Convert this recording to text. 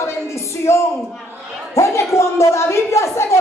Bendición. Oye, cuando David vio a ese